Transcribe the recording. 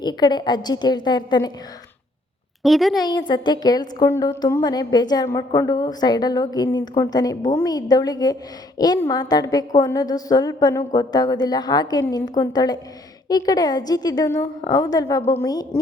ಈ ಕಡೆ ಅಜಿತ್ ಹೇಳ್ತಾ ಇರ್ತಾನೆ. ಇದನ್ನ ಈ ಸತ್ಯ ಕೇಳಿಸ್ಕೊಂಡು ತುಂಬಾ ಬೇಜಾರು ಮಾಡಿಕೊಂಡು ಸೈಡಲ್ಲಿ ಹೋಗಿ ನಿಂತ್ಕೊತಾನೆ. ಭೂಮಿ ಇದ್ದವಳಿಗೆ ಏನು ಮಾತಾಡಬೇಕು ಅನ್ನೋದು ಸ್ವಲ್ಪನೂ ಗೊತ್ತಾಗೋದಿಲ್ಲ, ಹಾಗೆ ನಿಂತ್ಕೊತಾಳೆ. ಈ ಕಡೆ ಅಜಿತ್ ಇದ್ದವನು, ಹೌದಲ್ವಾ ಭೂಮಿ?